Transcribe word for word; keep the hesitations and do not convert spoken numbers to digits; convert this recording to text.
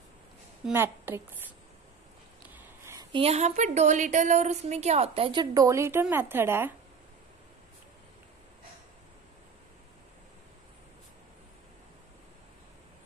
Matrix. यहाँ पर Doolittle और उसमें क्या होता है, जो डोलिटल मेथड है।